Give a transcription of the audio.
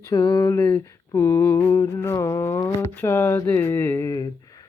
চলে পূর্ণ চাঁদের।